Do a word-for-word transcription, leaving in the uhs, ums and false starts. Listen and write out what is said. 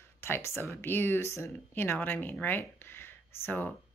types of abuse and you know what I mean, right? So.